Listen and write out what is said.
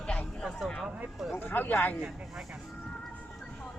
แต่ส่งเขาให้เปิด รองเท้าใหญ่ คล้ายๆกัน